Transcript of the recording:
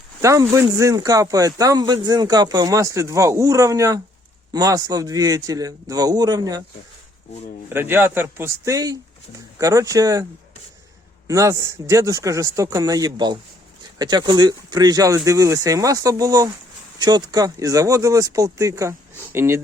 Там бензин капає, там бензин капає, в маслі два уровня. Масло в двигателе, два уровня. Радіатор пустий. Короче, нас дедушка жорстоко наїбав. Хоча коли приїжджали, дивилися, і масло було чітко, і заводилось полтика, і ніде.